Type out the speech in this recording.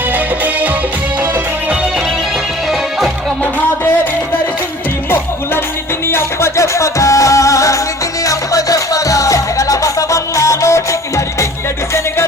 అక్క మహాదేవిని దర్శించి మొక్కులన్నిటిని అప్పజెప్పగా, అన్నిటిని అప్పజెప్పగా. శనగల బసవన్న నోటికి మరి గిట్టెడు శనగ.